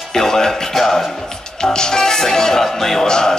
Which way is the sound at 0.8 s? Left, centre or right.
Centre.